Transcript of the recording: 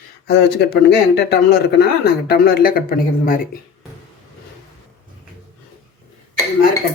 அதை வச்சு கட் பண்ணுங்கள். என்கிட்ட டம்ளர் இருக்கனால நான் டம்ளரில் கட் பண்ணிக்கிறது மாதிரி. இந்த மாதிரி கட்.